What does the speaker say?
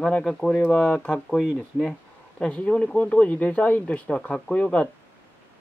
かなかこれはかっこいいですね。非常にこの当時デザインとしてはかっこよかっ